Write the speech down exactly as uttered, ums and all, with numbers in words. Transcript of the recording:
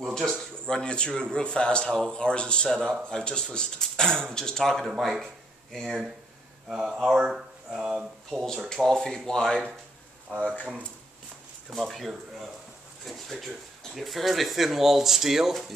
We'll just run you through real fast how ours is set up. I just was just talking to Mike, and uh, our uh, poles are twelve feet wide. Uh, come, come up here, uh, take a picture. They're fairly thin-walled steel.